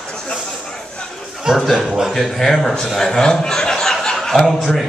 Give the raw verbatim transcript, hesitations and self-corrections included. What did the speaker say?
Birthday boy getting hammered tonight, huh? I don't drink.